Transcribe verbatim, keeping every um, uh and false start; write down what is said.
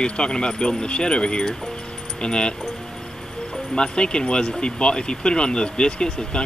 He was talking about building the shed over here, and that my thinking was if he bought, if he put it on those biscuits, those concrete.